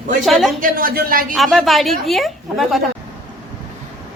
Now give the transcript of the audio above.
চলো আবার বাড়ি গিয়ে আবার কথা।